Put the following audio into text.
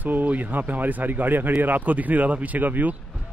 तो यहाँ पे हमारी सारी गाड़ियाँ खड़ी है, रात को दिख नहीं रहा था पीछे का व्यू।